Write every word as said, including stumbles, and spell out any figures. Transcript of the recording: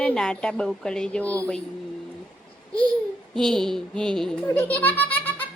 નાટા બહુ કરે જો ભાઈ. હી હી.